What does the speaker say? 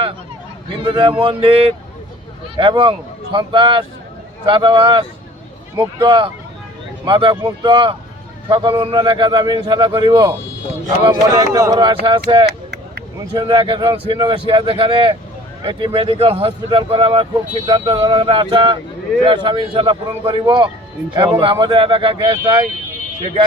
হিন্দুদের মন্দির এবং সন্ত্রাস, চাঁদাবাজ মুক্ত, মাদক মুক্ত সকল উন্নয়নের কাজ আমি ইনশাল্লাহ করিব। আমার মনে একটা বড় আশা আছে, মুন্সিগঞ্জ ১ আসন শ্রীনগর সিরাজ এখানে একটি মেডিকেল হসপিটাল করা আমার খুব সিদ্ধান্ত, জনগণের আশা, সে আশা আমি ইনশাল্লাহ পূরণ করিব। এবং আমাদের এলাকায় গ্যাস নাই, সে গ্যাস।